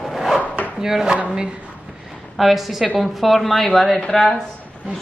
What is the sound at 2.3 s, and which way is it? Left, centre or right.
A woman's voice, centre.